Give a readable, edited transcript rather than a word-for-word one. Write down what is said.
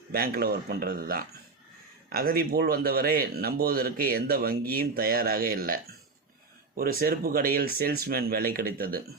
பேங்க்கில் ஒர்க் பண்ணுறது தான். அகதி போல் வந்தவரை நம்புவதற்கு எந்த வங்கியும் தயாராக இல்லை. ஒரு செருப்பு கடையில் சேல்ஸ்மேன் வேலை கிடைத்தது.